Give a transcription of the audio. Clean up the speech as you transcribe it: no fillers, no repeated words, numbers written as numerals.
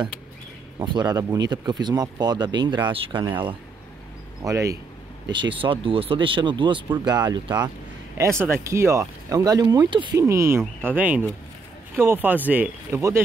Uma florada bonita, porque eu fiz uma poda bem drástica nela. Olha aí, deixei só duas. Tô deixando duas por galho, tá? Essa daqui, ó, é um galho muito fininho, tá vendo? O que eu vou fazer? Eu vou